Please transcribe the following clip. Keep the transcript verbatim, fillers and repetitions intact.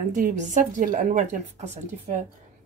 عندي بزاف ديال الأنواع ديال الفقاس عندي في.